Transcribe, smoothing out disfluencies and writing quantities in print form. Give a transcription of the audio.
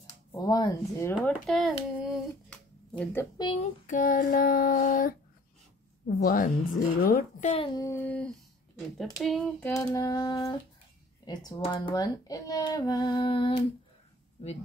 1 0 10 with the pink color. 1 0 10 with the pink color. It's 1 1 11 with